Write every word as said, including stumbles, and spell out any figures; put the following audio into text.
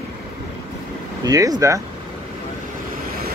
Есть, да?